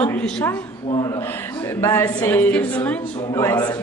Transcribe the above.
Plus cher? Bah, c'est. Qui sont morts à la